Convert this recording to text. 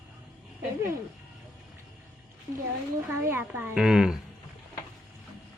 เดี๋ยวลูกเขาอยากไป อืม。